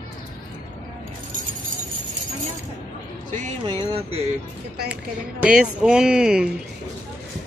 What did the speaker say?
Sí, mañana que... Es un...